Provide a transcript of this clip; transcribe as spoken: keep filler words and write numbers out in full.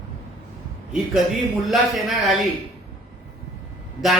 ही कधी मुल्ला सेना झाली.